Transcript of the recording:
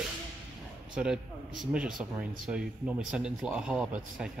So they're it's a midget submarine, so you normally send it into like a harbour to take it.